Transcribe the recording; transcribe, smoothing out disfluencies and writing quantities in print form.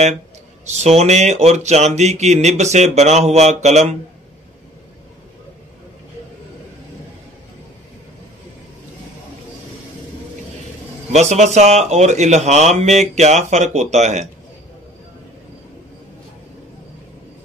सोने और चांदी की निब से बना हुआ कलम। वसवसा और इल्हाम में क्या फर्क होता है?